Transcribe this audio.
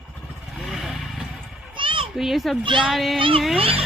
तो ये सब जा रहे हैं।